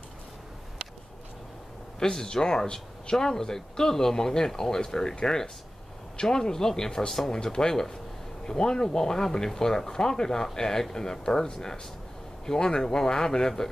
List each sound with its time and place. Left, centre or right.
2.0 s speech: centre